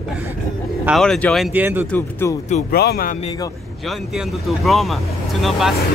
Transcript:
Ahora yo entiendo tu broma, amigo. Yo entiendo tu broma. Tú no vas.